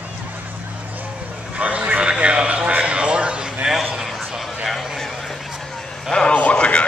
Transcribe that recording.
Trucks trying to gather this back up. Boards with nails in them or something, John. I don't know what the guy.